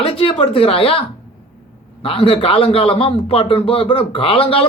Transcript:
அலட்சியப்படுத்துகிறாயா? நாங்கள் காலங்காலமாக முப்பாட்டன் காலங்காலமாக.